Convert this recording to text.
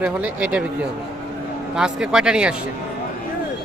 হলে এটা বিক্রি হবে। তো আজকে কয়টা নিয়ে আসছেন?